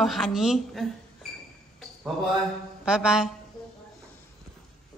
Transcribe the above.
哈尼，拜拜。拜拜。